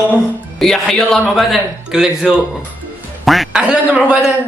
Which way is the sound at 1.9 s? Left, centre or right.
Centre.